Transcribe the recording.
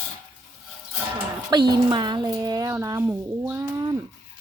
ปีนมาแล้วนะ หมูอ้วน